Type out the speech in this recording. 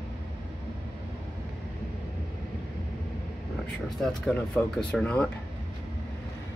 Not sure if that's going to focus or not.